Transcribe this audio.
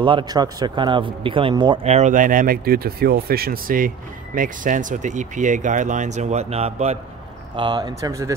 A lot of trucks are kind of becoming more aerodynamic due to fuel efficiency. Makes sense with the EPA guidelines and whatnot, but in terms of this